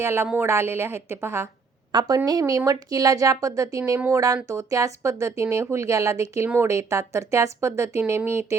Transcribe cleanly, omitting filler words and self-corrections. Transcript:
याला मोड आलेले आहेत ते पहा. आपण नेहमी मटकीला ज्या पद्धतीने मोड आणतो त्याच पद्धतीने हुलग्याला देखील मोड येतात. तर त्याच पद्धतीने मी इथे.